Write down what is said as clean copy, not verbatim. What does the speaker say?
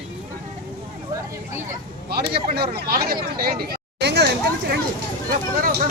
పాట చెప్పండి, ఎవరన్నా పాట చెప్పండి, వేయండి. ఏం కదా, వెనక నుంచి రండి. పునరావు.